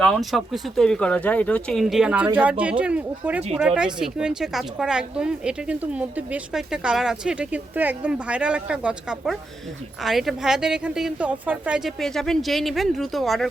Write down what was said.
Gown সবকিছু তৈরি করা যায়। এটা হচ্ছে ইন্ডিয়ান 2.5 হাত বহর। জর্জেটের উপরে পুরাটাই সিকোয়েন্সে কাজ করা একদম। এটা কিন্তু মধ্যে বেশ কয়েকটা কালার আছে। এটা কিন্তু একদম ভাইরাল একটা গজ কাপড়। আর এটা ভাইয়াদের এখান থেকে কিন্তু অফার প্রাইজে পেয়ে যাবেন, যেই নেবেন দ্রুত অর্ডার।